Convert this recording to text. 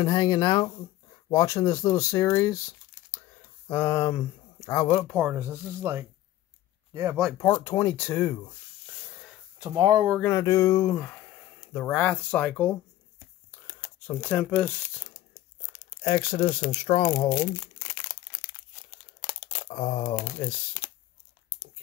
Hanging out, watching this little series. What part is this? This is like, yeah, like part 22. Tomorrow we're going to do the Wrath Cycle, some Tempest, Exodus, and Stronghold. Oh, it's...